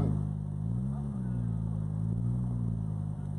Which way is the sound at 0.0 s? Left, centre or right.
Centre.